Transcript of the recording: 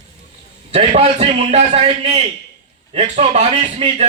જયપાલસિંહ મુંડા સાહેબની 122મી.